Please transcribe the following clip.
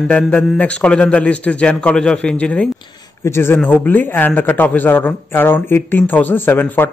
And then the next college on the list is Jain College of Engineering, which is in Hubli, and the cutoff is around 18,740.